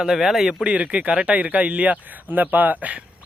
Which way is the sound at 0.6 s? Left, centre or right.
Right.